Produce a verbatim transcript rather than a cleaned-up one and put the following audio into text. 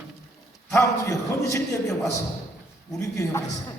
다음 주에 헌신 예배 와서 우리 교회 와서.